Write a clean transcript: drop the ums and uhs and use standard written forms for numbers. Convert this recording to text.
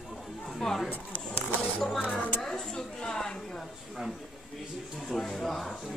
Zo klein.